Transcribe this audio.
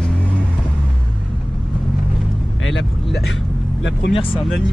Et la première, c'est un animal.